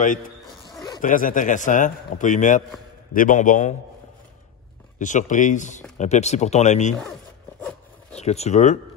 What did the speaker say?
Être très intéressant. On peut y mettre des bonbons, des surprises, un Pepsi pour ton ami, ce que tu veux.